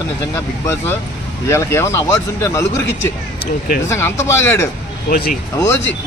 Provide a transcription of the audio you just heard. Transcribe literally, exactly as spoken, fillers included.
నిజంగా big boss వీళ్ళకి ఏమన్నా అవార్డ్స్ ఉంటే నలుగురికి ఇచ్చే. ఓకే. నిజంగా అంత బాగా ఆడారు. OG OG.